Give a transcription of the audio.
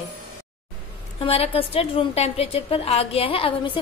हमारा custard room temperature पर आ गया है। अब हम इसे